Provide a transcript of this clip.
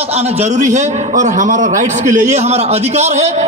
आना जरूरी है और हमारा राइट्स के लिए ये हमारा अधिकार है।